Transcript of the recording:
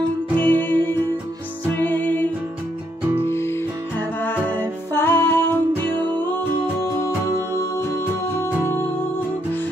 Mountain stream, have I found you?